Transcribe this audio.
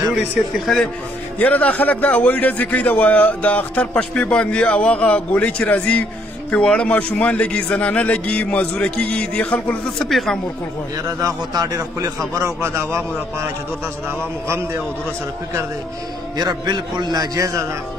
جوړې، صحت دې ښه دی؟ یاره دا خلک دا هوایي ډزې کوي د اختر په شپې باندې، او هغه ګولۍ چې راځي پې واړه ماشومان لګي، زنانه لګي، معذوره کېږي، دې خلکو له ته څه پیغام ورکول غواړې؟ یاره دا خو تا ډېره ښکلې خبره وکړه د عوامو لپاره چې دومره تاسو د عوامو غم دی او دومره سره فکر دی. یاره بالکل ناجایزه ده.